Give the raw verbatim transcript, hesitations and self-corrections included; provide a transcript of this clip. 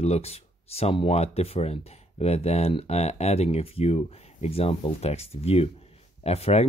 Looks somewhat different than uh, adding a view, example text view. A fragment.